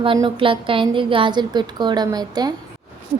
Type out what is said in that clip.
1 o'clock అయింది గాజులు పెట్టుకోవడం అయితే.